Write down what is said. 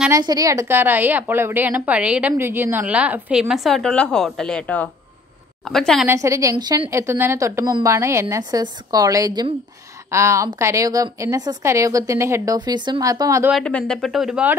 ചങ്ങനാശ്ശേരി അടുക്കാറായി. അപ്പോൾ എവിടെയാണ് പഴയിടം രുചി എന്നുള്ള ഫേമസ് ആയിട്ടുള്ള ഹോട്ടൽ കേട്ടോ. അപ്പോൾ ചങ്ങനാശ്ശേരി ജംഗ്ഷൻ എത്തുന്നതിന് തൊട്ട് മുമ്പാണ് NSS കോളേജും കരയോഗം NSS കരയോഗത്തിന്റെ ഹെഡ് ഓഫീസും. അപ്പം അതുമായിട്ട് ബന്ധപ്പെട്ട് ഒരുപാട്